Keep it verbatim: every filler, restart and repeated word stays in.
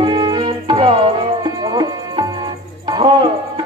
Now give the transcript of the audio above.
হ্যাঁ।